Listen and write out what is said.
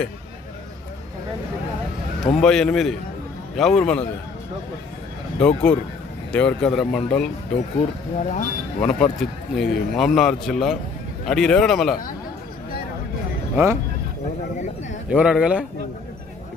98. Yeah ఊరు మనది? డోకూర్, దేవరకద్ర మండల్, డోకూర్, వనపర్తి, ఇది మామ్నార్ జిల్లా. అడిగిరు ఎవరన్నా మళ్ళా? ఎవరు అడగలే?